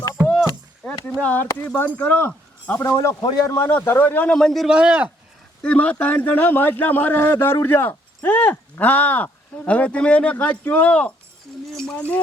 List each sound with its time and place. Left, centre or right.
1.2 s a man's voice: left
2.8 s a man's voice: left
3.6 s a man's voice: left
4.3 s a man's voice: centre
4.7 s a man's voice: centre
5.6 s a man's voice: centre
11.7 s a sound: centre